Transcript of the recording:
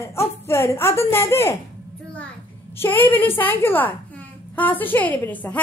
Aferin. Adın nədir? Gülay. Şeir bilirsən, Gülay? Hə. Hansı şeiri bilirsən?